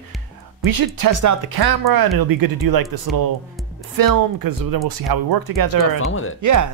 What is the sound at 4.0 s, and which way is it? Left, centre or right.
Speech, right.